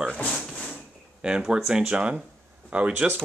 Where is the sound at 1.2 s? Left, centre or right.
Centre.